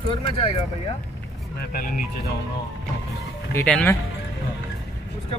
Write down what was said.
Floor में जाएगा भैया? मैं पहले नीचे जाऊंगा। D10 में। उसका।